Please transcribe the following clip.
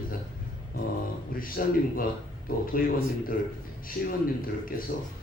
우리 시장님과 또 도의원님들, 시의원님들께서.